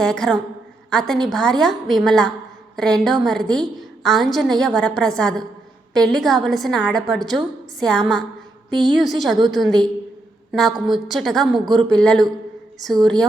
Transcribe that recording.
శేఖరం, అతని భార్య విమల, రెండో మరిది ఆంజనేయ వరప్రసాద్, పెళ్లి కావలసిన ఆడపడుచు శ్యామ PUC చదువుతుంది. నాకు ముచ్చటగా ముగ్గురు పిల్లలు. సూర్యం.